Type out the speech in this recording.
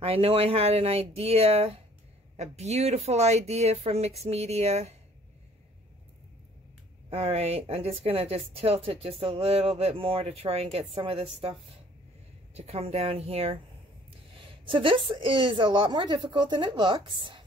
I know I had an idea, a beautiful idea from Mixed Media. All right, I'm just gonna just tilt it just a little bit more to try and get some of this stuff to come down here. So this is a lot more difficult than it looks.